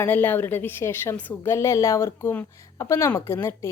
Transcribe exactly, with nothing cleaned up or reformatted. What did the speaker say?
എല്ലാവരുടെ വിശേഷം? സുഖമല്ലേ എല്ലാവർക്കും? അപ്പം നമുക്ക്.